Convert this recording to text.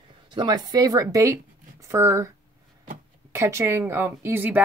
So my favorite bait for catching easy bass.